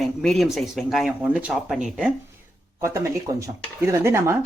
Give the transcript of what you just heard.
Medium size வெங்காயம் ஒன்று சாப் பண்ணிட்டு, கொத்தமல்லி கொஞ்சம். இது வந்து நம்ம